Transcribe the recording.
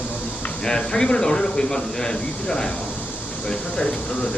예, 사기벌에다 올려놓고 이만, 예, 이쁘잖아요. 살짝 이렇게 들어도.